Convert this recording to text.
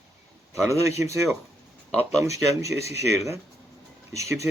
Tanıdığı kimse yok. Atlamış gelmiş Eskişehir'den. Hiç kimse.